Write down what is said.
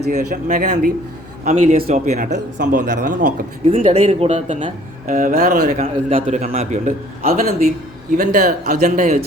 ചെയ്ത ശേഷം മെഗൻ എന്ത് ചെയ്യും, അമീലിയെ സ്റ്റോപ്പ് ചെയ്യാനായിട്ട് സംഭവം എന്തായിരുന്നാലും നോക്കും. ഇതിന്റെ ഇടയിൽ കൂടെ തന്നെ വേറെ ഒരു ഇതിന്റെ അകത്തൊരു കണ്ണാപ്പിയുണ്ട്. അവനെന്ത് ചെയ്യും, ഇവന്റെ അജണ്ടയെ വെച്ച്.